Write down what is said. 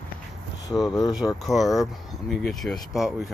So there's our carb. Let me get you a spot we can.